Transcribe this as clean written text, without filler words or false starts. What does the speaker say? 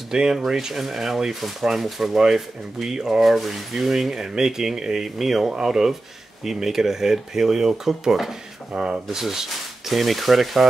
Dan, Rach, and Allie from Primal for Life, and we are reviewing and making a meal out of the Make It Ahead Paleo Cookbook. This is Tammy Credicott.